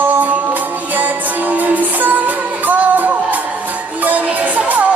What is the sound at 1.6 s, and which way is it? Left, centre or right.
Music, right.